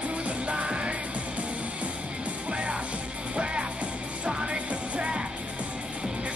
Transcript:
To the line. Flash back, sonic attack.